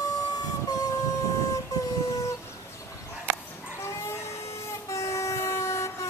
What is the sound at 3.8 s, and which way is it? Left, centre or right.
Dog, left.